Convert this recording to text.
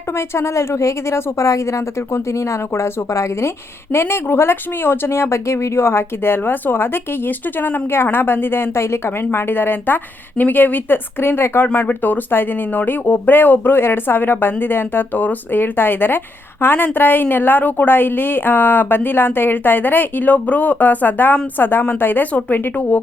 To my channel. ಎಲ್ಲರೂ ಹೇಗಿದ್ದೀರಾ? Super ಆಗಿದ್ದೀರಾ ಅಂತ ತಿಳ್ಕೊತೀನಿ. ನಾನು ಕೂಡ ಸೂಪರ್ ಆಗಿದ್ದೀನಿ. ನಿನ್ನೆ ಗೃಹಲಕ್ಷ್ಮಿ ಯೋಜನೆಯ ಬಗ್ಗೆ ವಿಡಿಯೋ ಹಾಕಿದ್ದೆ ಅಲ್ವಾ? ಸೊ ಅದಕ್ಕೆ ಎಷ್ಟು ಜನ ನಮಗೆ ಹಣ ಬಂದಿದೆ ಅಂತ ಇಲ್ಲಿ ಕಮೆಂಟ್ ಮಾಡಿದ್ದಾರೆ ಅಂತ ನಿಮಗೆ with screen record ಮಾಡಿಬಿಟ್ಟು ತೋರಿಸ್ತಾ ಇದ್ದೀನಿ ನೋಡಿ. ಒಬ್ಬರೇ ಒಬ್ಬರು 2000 ಬಂದಿದೆ ಅಂತ ಹೇಳ್ತಾ ಇದ್ದಾರೆ. ಆನಂತರ ಇನ್ನೆಲ್ಲರೂ ಕೂಡ ಇಲ್ಲಿ ಬಂದಿಲ್ಲ ಅಂತ ಹೇಳ್ತಾ ಇದ್ದಾರೆ. ಇಲ್ಲೊಬ್ಬರು ಸದಾಮ್ ಸದಾಮ್ ಅಂತ ಇದೆ. ಸೊ 22.